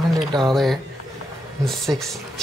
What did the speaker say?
$100 and 6.